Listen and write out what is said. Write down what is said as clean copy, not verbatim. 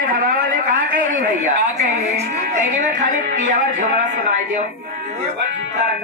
ढाबा वाले का कहनी भैया? का कहनी? कहने में खाली पियावर झुमरा सुनाई दियो।